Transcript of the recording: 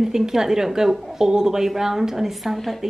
Thinking like they don't go all the way round on his side like they